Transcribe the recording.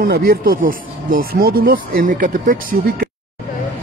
Abiertos los módulos en Ecatepec se ubica.